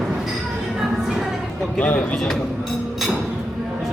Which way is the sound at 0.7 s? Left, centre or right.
Centre.